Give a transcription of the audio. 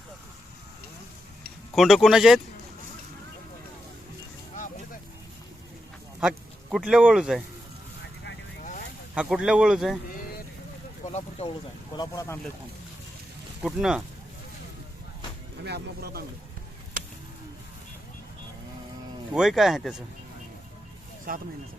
खोंड कोणाचे आहेत? हा कुठल्या वळूच आहे? हा कुठल्या वळूच आहे? कोल्हापूरच्या ओळख आहे, कोल्हापुरात आणले फोन. कुठनं? आम्ही आदमापुरात आणलो. वय काय आहे त्याचं? 7 महिन्याचा.